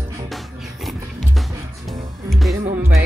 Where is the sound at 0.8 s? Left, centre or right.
Centre.